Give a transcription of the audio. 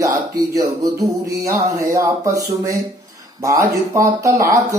जाती जब दूरियां हैं आपस में, भाजपा तलाक।